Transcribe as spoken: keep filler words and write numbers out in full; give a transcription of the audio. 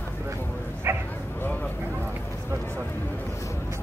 Trebalo je.